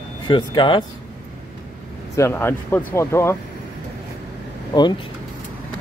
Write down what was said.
Fürs Gas ist ja ein Einspritzmotor und